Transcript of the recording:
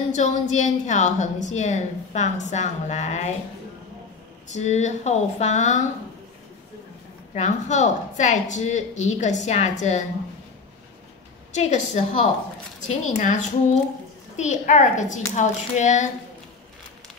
中间条横线放上来，织后方，然后再织一个下针。这个时候，请你拿出第二个记号圈。